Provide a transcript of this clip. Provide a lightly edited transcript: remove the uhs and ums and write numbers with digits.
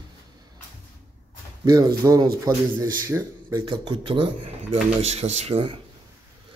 Bu yerimiz doğrumuz podyezdni eshigi beklab qo'yibdilar. Bu yoqdan eshik ochib.